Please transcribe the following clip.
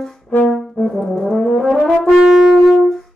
(no speech)